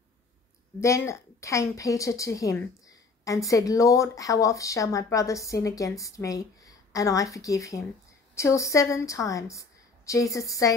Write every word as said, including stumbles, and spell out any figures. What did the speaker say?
Then came Peter to him and said, Lord, how oft shall my brother sin against me, and I forgive him? Till seven times. Jesus said.